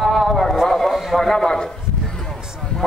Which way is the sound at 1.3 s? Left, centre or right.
Centre.